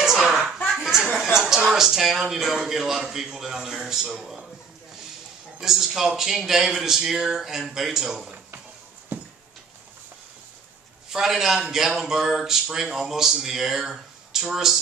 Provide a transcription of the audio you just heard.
It's a tourist town, you know, we get a lot of people down there. So this is called King David is Here and Beethoven. Friday night in Gatlinburg, spring almost in the air. Tourists